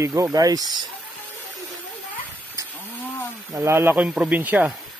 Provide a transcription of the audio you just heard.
Ligo, guys. Nalala ko yung probinsya.